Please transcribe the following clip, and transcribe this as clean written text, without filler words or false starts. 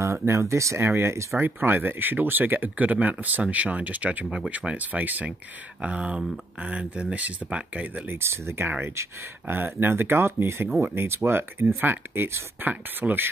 Now this area is very private. It should also get a good amount of sunshine, just judging by which way it's facing. And then this is the back gate that leads to the garage. Now the garden, you think, oh, it needs work. In fact, it's packed full of